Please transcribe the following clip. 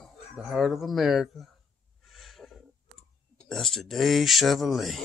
The heart of America. That's the Dade Chevrolet.